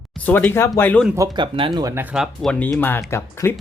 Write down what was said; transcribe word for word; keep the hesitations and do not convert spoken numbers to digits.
สวัสดีครับวัยรุ่นพบกับน้าหนวดนะครับ วันนี้มากับคลิป